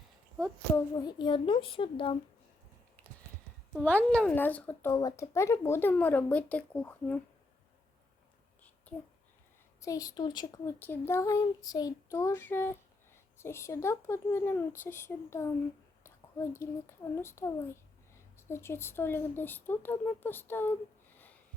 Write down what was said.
Готово. І одну сюди. Ванна в нас готова. Тепер будемо робити кухню. Цей стульчик викидаємо, цей теж. Це сюди подвинемо, це сюди. Так, холодильник, а ну вставай. Значить, столик десь тут ми поставимо.